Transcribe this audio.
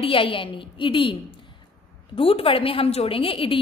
IDINE, idine. Root word में हम जोड़ेंगे इडीन।